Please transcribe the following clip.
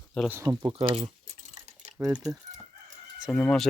Зараз вам покажу. Видите? Це нема.